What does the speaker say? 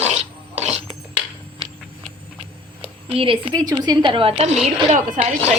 ఈ రెసిపీ చూసిన తర్వాత మీరు కూడా ఒకసారి ట్రై.